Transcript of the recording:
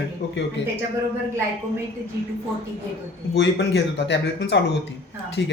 Okay. आणि त्याच्याबरोबर ग्लायकोमेट G240 घेत होते. गोळी पण घेत होता, टॅबलेट पण चालू होती. हा. ठीक आहे.